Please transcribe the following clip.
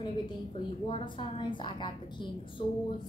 Everything for you water signs. I got the King of Swords.